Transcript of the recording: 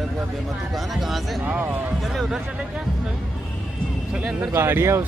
बेमतू कहा ना, कहाँ से? चले उधर चले क्या? चले अंदर। गाड़ियाँ।